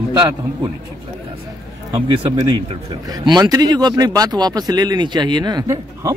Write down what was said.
बोलता है तो हमको नहीं ठीक लगता सर, हमके सब में नहीं इंटरफेयर करना। मंत्री जी को अपनी बात वापस ले लेनी चाहिए ना। नहीं, हम।